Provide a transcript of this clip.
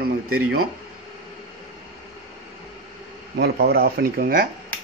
நமக்கு தெரியும். முதல்ல பவர் ஆஃப் பண்ணிக்கோங்க.